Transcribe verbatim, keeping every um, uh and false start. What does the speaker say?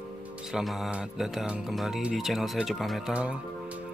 Selamat datang kembali di channel saya, Cupang Metal.